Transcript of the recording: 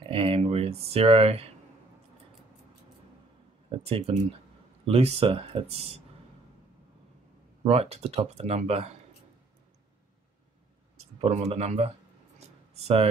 And with 0, it's even looser. It's right to the top of the number, to the bottom of the number. So